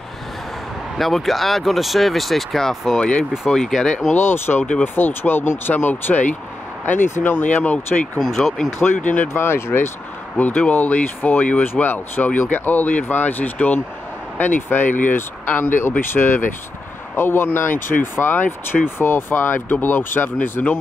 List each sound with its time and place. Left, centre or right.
0.9 s speech: centre
4.1 s speech: left
8.2 s speech: centre
8.8 s speech: left
9.3 s speech: left
10.3 s speech: left